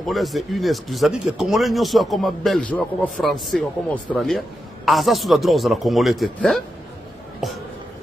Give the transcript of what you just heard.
Congolais, c'est une excuse. C'est-à-dire que Congolais nyonso akoma Belge, akoma Français, akoma Australien, aza sous la droit kozala Congolais te, te. Oh.